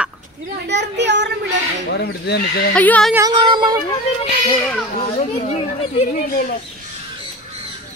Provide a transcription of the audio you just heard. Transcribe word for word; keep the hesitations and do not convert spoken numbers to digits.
അയ്യോ, അത് ഞാൻ കാണാൻ.